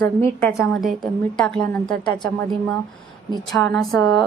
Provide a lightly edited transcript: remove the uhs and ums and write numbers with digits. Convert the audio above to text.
मीठ त्याच्यामध्ये, तर मीठ टाकल्यानंतर त्याच्यामध्ये मग मी छान असं.